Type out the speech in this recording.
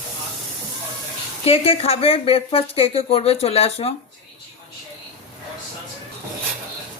কে কে খাবে ব্রেকফাস্ট, কে কে করবে চলে আসো।